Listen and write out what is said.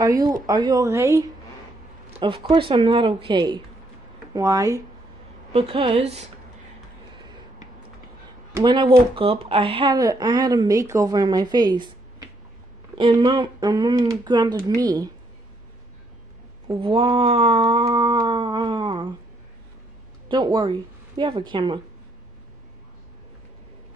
Are you okay? Of course I'm not okay. Why? Because when I woke up, I had a makeover in my face. And mom grounded me. Wow. Don't worry, we have a camera.